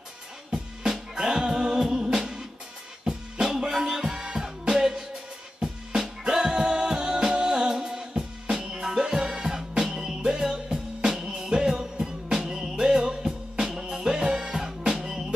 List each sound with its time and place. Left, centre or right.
0.5 s music: centre